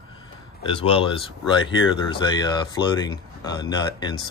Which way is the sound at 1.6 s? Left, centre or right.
Left.